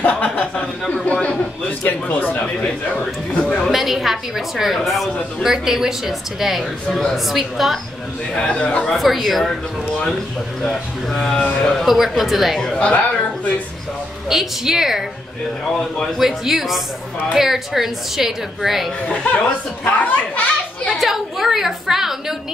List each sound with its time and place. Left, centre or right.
0.0 s a sound: left
1.8 s a man's voice: left
3.7 s a woman's voice: centre
6.9 s a man's voice: centre
7.2 s a woman's voice: centre
8.4 s a man's voice: centre
8.9 s a woman's voice: centre
10.6 s a woman's voice: centre
12.5 s a man's voice: centre
14.3 s a woman's voice: centre
16.2 s a woman's voice: centre
19.0 s speech: left
21.0 s a sound: centre